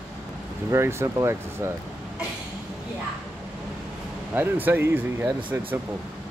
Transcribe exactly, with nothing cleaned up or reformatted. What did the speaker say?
It's a very simple exercise. Yeah. I didn't say easy, I just said simple.